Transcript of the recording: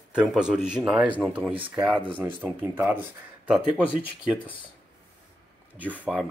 Tampas originais, não estão riscadas, não estão pintadas, tá até com as etiquetas de fábrica.